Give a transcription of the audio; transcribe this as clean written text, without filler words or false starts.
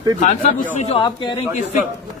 खान साहब, उसमें जो आप कह रहे हैं कि सिख।